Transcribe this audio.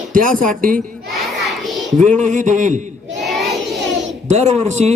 त्यासाठी वेळही देईल. दरवर्षी.